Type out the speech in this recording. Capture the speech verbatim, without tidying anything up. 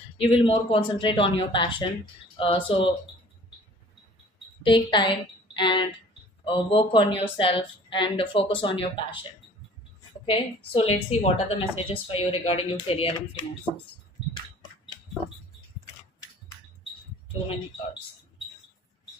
You will more concentrate on your passion. Uh, so take time and uh, work on yourself and focus on your passion. Okay, so let's see what are the messages for you regarding your career and finances. Too many cards.